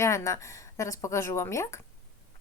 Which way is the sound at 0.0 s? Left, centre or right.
Left.